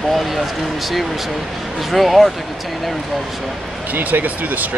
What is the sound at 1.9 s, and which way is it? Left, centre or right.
Speech, centre.